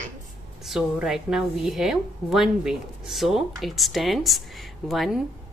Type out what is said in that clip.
So right now we have one bead, so it stands 1.